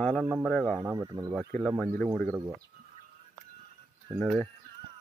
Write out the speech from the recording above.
നാലെണ്ണം വരെ കാണാൻ പറ്റുന്നുള്ളൂ. ബാക്കിയെല്ലാം മഞ്ഞിൽ മൂടി കിടക്കുക. പിന്നെ അത്.